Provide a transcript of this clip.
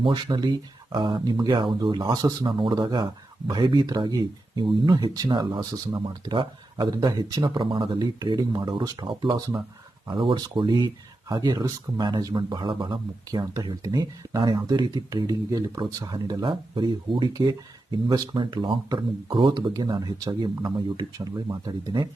Emotionally ನಿಮಗೆ ಆ ಒಂದು ಲಾಸಸ್ನ ನೋಡಿದಾಗ ಭಯಭೀತರಾಗಿ ನೀವು ಇನ್ನೂ ಹೆಚ್ಚಿನ ಲಾಸಸ್ನ ಮಾಡ್ತೀರಾ. ಅದರಿಂದ ಹೆಚ್ಚಿನ ಪ್ರಮಾಣದಲ್ಲಿ ಟ್ರೇಡಿಂಗ್ ಮಾಡೋರು ಸ್ಟಾಪ್ ಲಾಸ್ನ ಅಳವಡಿಸ್ಕೊಳ್ಳಿ. ಹಾಗೆ ರಿಸ್ಕ್ ಮ್ಯಾನೇಜ್ಮೆಂಟ್ ಬಹಳ ಬಹಳ ಮುಖ್ಯ ಅಂತ ಹೇಳ್ತೀನಿ. ನಾನು ಯಾವುದೇ ರೀತಿ ಟ್ರೇಡಿಂಗ್ಗೆ ಇಲ್ಲಿ ಪ್ರೋತ್ಸಾಹ ನೀಡಲ್ಲ. ಬರೀ ಹೂಡಿಕೆ, investment, long term growth ಬಗ್ಗೆ ನಾನು ಹೆಚ್ಚಾಗಿ ನಮ್ಮ ಯೂಟ್ಯೂಬ್ ಚಾನಲ್ ಮಾತಾಡಿದ್ದೇನೆ.